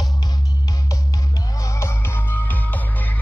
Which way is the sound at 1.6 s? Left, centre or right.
Left.